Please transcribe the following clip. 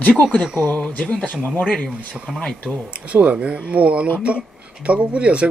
自国でこう自分たちを守れるようにしとかないと。そうだね。もう他国には攻